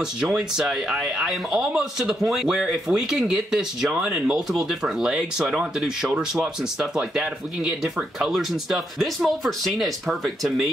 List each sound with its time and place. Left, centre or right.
0.0 s speech: centre